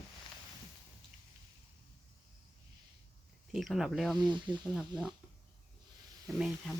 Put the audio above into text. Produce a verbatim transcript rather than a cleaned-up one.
พี่ก็หลับแล้วแม่พี่ก็หลับแล้ว แต่แม่ทำ